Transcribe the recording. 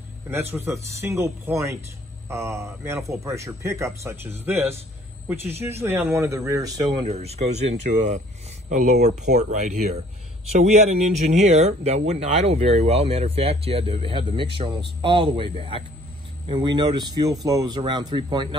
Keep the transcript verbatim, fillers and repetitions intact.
And that's with a single point uh, manifold pressure pickup such as this, which is usually on one of the rear cylinders, goes into a, a lower port right here. So we had an engine here that wouldn't idle very well. Matter of fact, you had to have the mixture almost all the way back. And we noticed fuel flow was around three point nine.